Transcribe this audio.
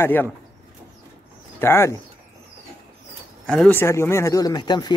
يلا تعالي. أنا لوسي هاليومين هدول مهتم فيها.